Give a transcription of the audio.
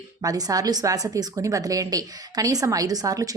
10 సార్లు శ్వాస తీసుకుని వదిలేయండి. కనీసం 5 సార్లు.